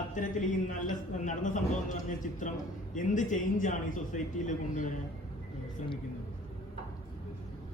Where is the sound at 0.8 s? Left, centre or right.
Left.